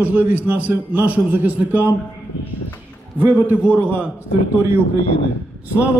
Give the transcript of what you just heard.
Можливість нашим захисникам вибити ворога з території України. Слава!